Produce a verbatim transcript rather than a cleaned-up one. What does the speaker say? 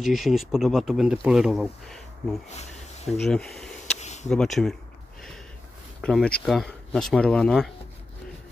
Jeśli się nie spodoba, to będę polerował. No, także zobaczymy. Klameczka nasmarowana.